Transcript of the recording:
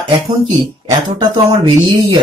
এখন কি এতটা তো আমার বেরিয়েই গেল।